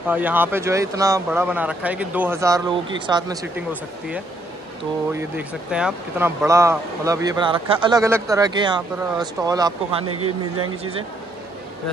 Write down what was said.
यहाँ पे जो है इतना बड़ा बना रखा है कि 2000 लोगों की एक साथ में सीटिंग हो सकती है। तो ये देख सकते हैं आप कितना बड़ा मतलब ये बना रखा है। अलग अलग तरह के यहाँ पर स्टॉल आपको खाने की मिल जाएंगी चीज़ें।